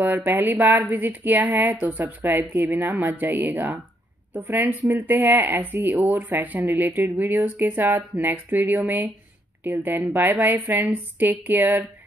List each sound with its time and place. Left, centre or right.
0.0 s speech: right